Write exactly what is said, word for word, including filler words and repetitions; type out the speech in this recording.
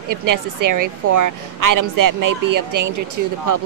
If necessary, for items that may be of danger to the public.